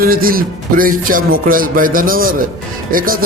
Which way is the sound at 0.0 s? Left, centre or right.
Right.